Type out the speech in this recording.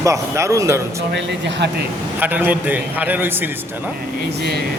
বাহ, দারুণ দারুণ। নড়াইলে যে হাটে, হাটের মধ্যে, হাটের ওই সিরিজটা না? হ্যাঁ, এই যে।